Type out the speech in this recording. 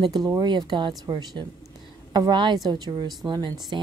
The glory of God's worship. Arise, O Jerusalem, and stand.